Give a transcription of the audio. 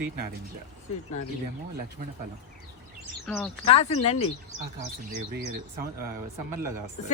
Sweet నారింజ. Sweet నారింజ. ఇదేమో లక్ష్మణ ఫలం. కాసిందండి? కాసింది. Every year summer లో కాస్తుంది.